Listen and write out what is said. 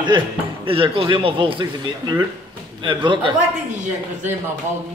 Deze kost helemaal vol, zegt ze. Brokken. Wat is die jacuzzi helemaal vol?